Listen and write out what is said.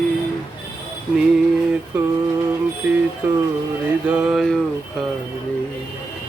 নিয়ে কম্পিত হৃদয় খানি।